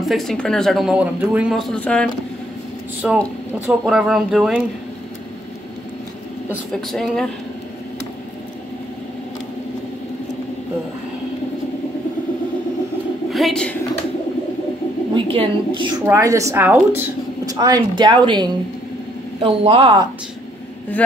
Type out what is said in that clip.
Fixing printers, I don't know what I'm doing most of the time. So let's hope whatever I'm doing is fixing. Right. We can try this out, which I'm doubting a lot.